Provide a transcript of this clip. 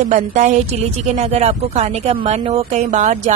बनता है chilli chicken. अगर आपको खाने का मन हो, कहीं बाहर जा।